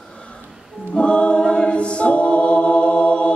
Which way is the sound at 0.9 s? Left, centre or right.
Left.